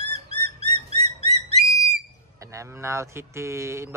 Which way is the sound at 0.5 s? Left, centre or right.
Right.